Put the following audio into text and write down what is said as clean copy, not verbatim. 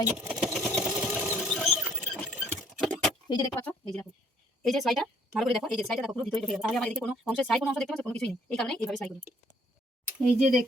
এই যে দেখতে পাচ্ছ, এই যে দেখো, এই যে সেলাইটা ভালো করে দেখো, এই যে সেলাইটা দেখো পুরো ভিতরে ঢুকে গেল। তাহলে আমার এদিকে কোনো অংশের সেলাই কোনো অংশ দেখতে পাচ্ছ? কোনো কিছুই নেই। এই কারণে এইভাবে সেলাই করি। এই যে।